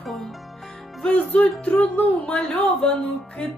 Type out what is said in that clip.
Везуть труну мальовану.